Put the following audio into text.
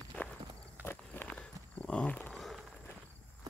Well,